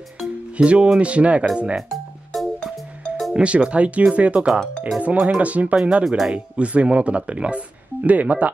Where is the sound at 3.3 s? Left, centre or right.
Right.